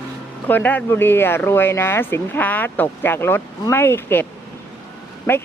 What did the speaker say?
คนราชบุรีอะรวยนะ สินค้าตกจากรถไม่เก็บ ไม่